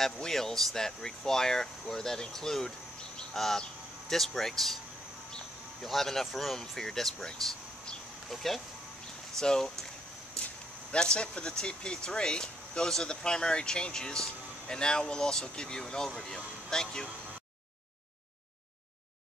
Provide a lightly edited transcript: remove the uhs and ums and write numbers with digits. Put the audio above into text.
Have wheels that require or that include disc brakes, you'll have enough room for your disc brakes. Okay? So that's it for the TP3. Those are the primary changes, and now we'll also give you an overview. Thank you.